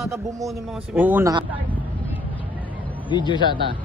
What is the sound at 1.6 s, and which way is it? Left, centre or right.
Vehicle, centre.